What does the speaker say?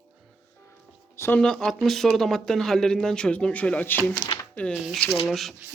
Sonra 60 soruda maddenin hallerinden çözdüm. Şöyle açayım. Şuralar.